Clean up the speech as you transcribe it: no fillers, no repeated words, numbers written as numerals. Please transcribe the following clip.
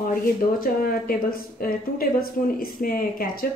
और ये 2 table spoon इसमें केचप।